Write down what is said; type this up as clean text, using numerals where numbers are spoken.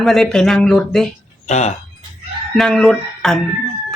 ว่าได้ไปนั่งรถเด้ นั่งรถอัน